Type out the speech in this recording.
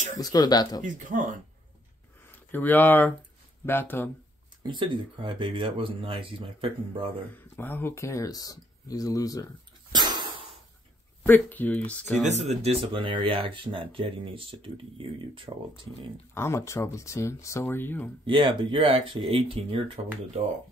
Let's go to the bathtub. He's gone. Here we are. Bathtub. You said he's a crybaby. That wasn't nice. He's my freaking brother. Well, who cares? He's a loser. Frick you, you scum. See, this is the disciplinary action that Jetty needs to do to you, you troubled teen. I'm a troubled teen. So are you. Yeah, but you're actually 18. You're a troubled adult.